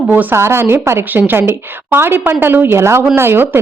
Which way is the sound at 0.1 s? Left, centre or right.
Right.